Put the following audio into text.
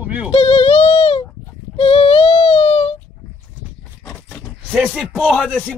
Mil. Se esse porra desse